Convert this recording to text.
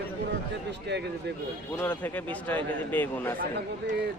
15 থেকে 20 টাকা কেজি বেগুন। 15 থেকে 20 টাকা কেজি বেগুন আছে। পাতাকপি।